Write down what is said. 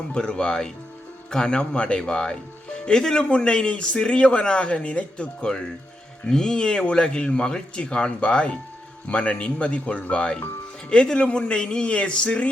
பெறுவாய், கனம் அடைவாய். எதிலும் உன்னை நீ சிறியவனாக நினைத்துக்கொள். நீயே உலகில் மகிழ்ச்சி காண்பாய், மன நிம்மதி கொள்வாய். எதிலும் உன்னை நீயே சிறிய.